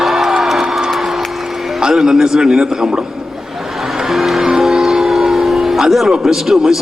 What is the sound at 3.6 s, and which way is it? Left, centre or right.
Music, centre.